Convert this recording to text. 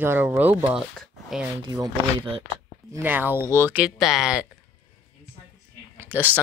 Got a Roebuck, and you won't believe it. Now look at that. The